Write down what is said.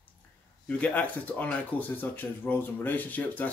You will get access to online courses such as Roles and Relationships, that's